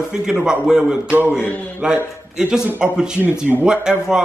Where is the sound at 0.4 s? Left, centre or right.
Centre.